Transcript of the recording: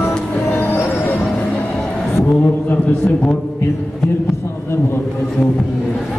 Суроолоруңуздар берсе, берип турсаңыздар болот, мен жооп берем.